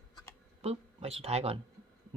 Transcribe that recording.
ปุ๊บใบสุดท้ายก่อน